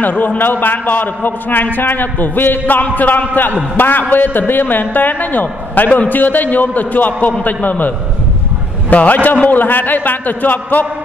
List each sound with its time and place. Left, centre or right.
0.0 s a man's voice: left
8.9 s a man's voice: left